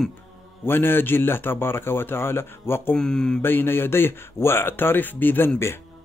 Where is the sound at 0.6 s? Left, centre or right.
Left.